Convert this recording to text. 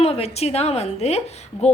வச்சு தான் வந்து.